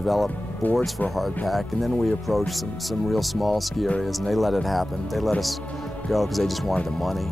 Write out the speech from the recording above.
Develop boards for hardpack, and then we approached some real small ski areas, and they let it happen. They let us go because they just wanted the money.